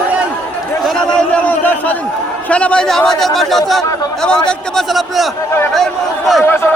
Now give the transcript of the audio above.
সেনাবাহিনী এবং দেশ স্বাধীন সেনাবাহিনী আমাদের পাশে আছে এবং দেখতে পাচ্ছেন আপনারা এই মুহূর্তে।